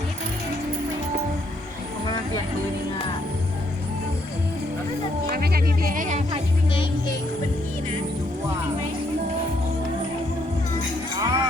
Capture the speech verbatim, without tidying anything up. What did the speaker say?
ทำไมมันเปลี่ยนปืนเองอ่ะ มันไม่ใช่พี่พี่ไอ้ใช่ค่ะ เองเองเขาเป็นพี่นะ ไม่รู้อ่ะ